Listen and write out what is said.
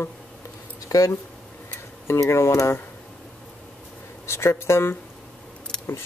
It's good. Then you're going to want to strip them, which